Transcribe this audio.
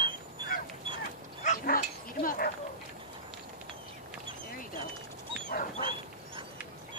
Get him up, get him up. There you go.